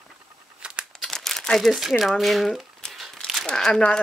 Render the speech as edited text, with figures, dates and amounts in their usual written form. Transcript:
I just, you know, I mean, I'm not